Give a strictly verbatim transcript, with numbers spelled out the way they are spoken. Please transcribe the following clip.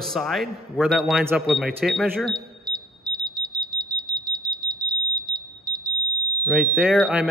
Side, where that lines up with my tape measure. Right there, I'm